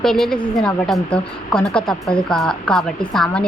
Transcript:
పెళ్ళిళ్ళ సీజన్ అవ్వడంతో కొనక తప్పదు కాబట్టి సామాన్య.